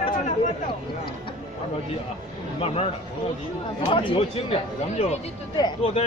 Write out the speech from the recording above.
别着急啊，慢慢的，不着急。咱们有景点，咱们就多待。